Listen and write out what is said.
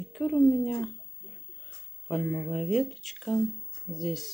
Маникюр у меня, пальмовая веточка. Здесь.